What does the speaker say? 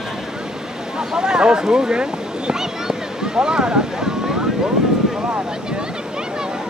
Dat was hoog, hè?